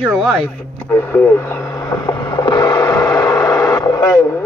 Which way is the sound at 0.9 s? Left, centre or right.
Left.